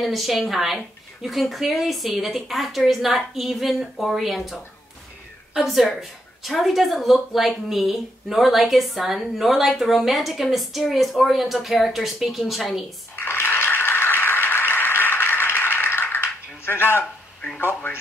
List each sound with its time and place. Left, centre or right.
0.0 s speech: centre
5.6 s speech: centre
13.1 s a sound: left